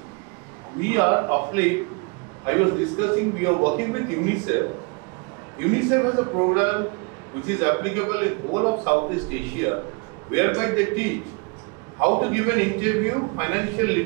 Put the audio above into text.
We are of late, I was discussing, we are working with UNICEF. UNICEF has a program which is applicable in whole of Southeast Asia, whereby they teach how to give an interview, financial.